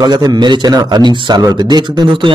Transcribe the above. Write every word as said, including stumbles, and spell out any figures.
स्वागत है मेरे channel earning solver पे। देख सकते हैं दोस्तों।